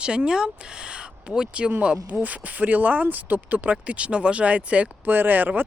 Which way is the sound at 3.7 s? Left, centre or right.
Right.